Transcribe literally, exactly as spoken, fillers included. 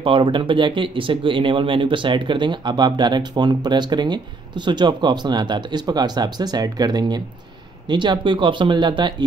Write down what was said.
Power button पर जाके इसे इनेबल मेन्यू पर सेट कर देंगे। अब आप direct phone press करेंगे तो स्विच ऑफ का ऑप्शन आता है, तो इस प्रकार से आप इसे सेट कर देंगे। नीचे आपको एक ऑप्शन मिल जाता है।